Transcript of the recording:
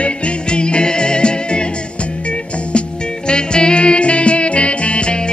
ብዬ።